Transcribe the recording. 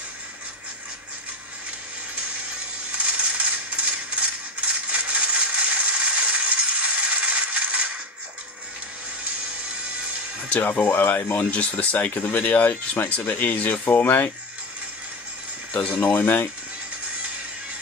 I do have auto aim on just for the sake of the video, it just makes it a bit easier for me. It does annoy me.